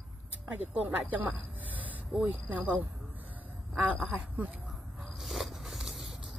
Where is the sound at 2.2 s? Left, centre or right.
Right.